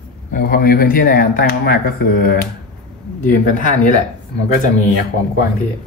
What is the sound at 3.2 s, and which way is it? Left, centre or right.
Speech, left.